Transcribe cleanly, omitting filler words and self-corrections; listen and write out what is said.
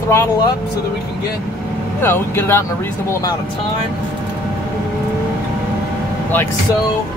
Throttle up so that we can get, you know, we can get it out in a reasonable amount of time. Like so.